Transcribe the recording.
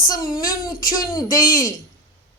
Mümkün değil.